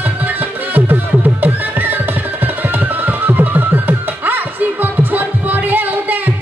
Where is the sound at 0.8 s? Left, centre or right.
Right.